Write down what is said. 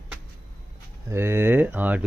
ए।